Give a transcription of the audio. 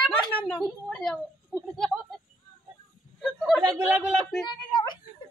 নাম নাম নাম। পড়ে যাবো, পড়ে যাবো। লাগবে লাগবে লাগবে। লেগে যাবে।